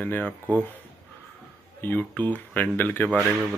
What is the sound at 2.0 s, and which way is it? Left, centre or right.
Speech, left.